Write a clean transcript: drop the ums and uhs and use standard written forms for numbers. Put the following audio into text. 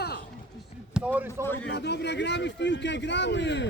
Sorry, sorry. Dobra, dobra, gramy w piłkę, gramy!